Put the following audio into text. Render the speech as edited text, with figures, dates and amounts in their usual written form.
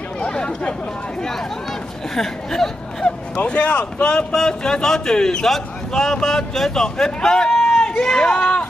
红线号，双方选手举手，双方选手预备。